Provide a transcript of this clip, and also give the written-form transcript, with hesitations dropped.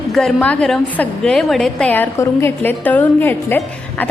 गरमागरम सगळे वडे तयार करून घेतले, तळून घेतलेत. आता.